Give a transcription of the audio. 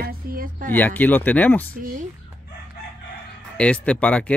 Así es para... Y aquí lo tenemos. Sí. ¿Este para qué?